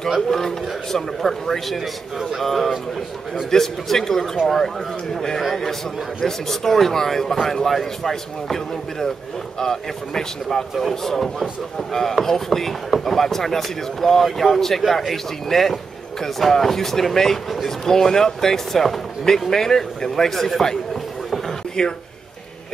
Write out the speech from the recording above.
Go through some of the preparations. On this particular card, there's some storylines behind a lot of these fights. We're going to get a little bit of information about those. So hopefully by the time y'all see this blog, y'all checked out HDNet, because Houston MMA is blowing up thanks to Mick Maynard and Legacy Fight. Here.